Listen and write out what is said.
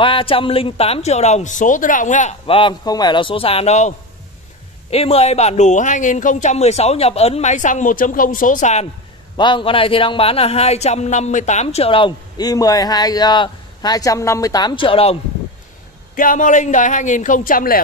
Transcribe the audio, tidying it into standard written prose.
308 triệu đồng, số tự động ạ. Vâng, không phải là số sàn đâu. i10 bản đủ 2016 nhập Ấn, máy xăng 1.0 số sàn. Vâng, con này thì đang bán là 258 triệu đồng. i10 258 triệu đồng. Kia Morning đời 2008.